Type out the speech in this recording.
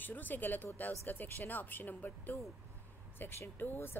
शुरू से गलत होता है उसका सेक्शन है option number 2, section 2।